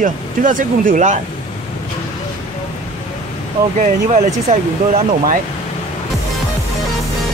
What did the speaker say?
Chúng ta sẽ cùng thử lại. Ok, như vậy là chiếc xe của chúng tôi đã nổ máy.